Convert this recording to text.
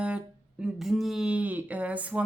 dni słonecznych.